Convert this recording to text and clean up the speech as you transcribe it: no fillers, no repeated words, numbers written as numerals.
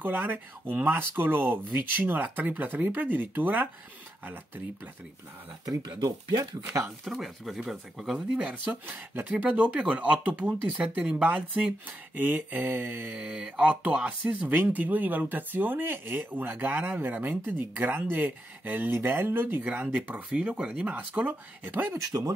Un Mascolo vicino alla tripla tripla, addirittura alla tripla tripla, alla tripla doppia più che altro, perché la tripla tripla è qualcosa di diverso, la tripla doppia con 8 punti, 7 rimbalzi e 8 assist, 22 di valutazione e una gara veramente di grande livello, di grande profilo, quella di Mascolo. E poi è piaciuto molto.